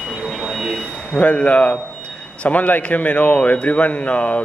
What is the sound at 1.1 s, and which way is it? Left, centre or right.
A man's voice, left.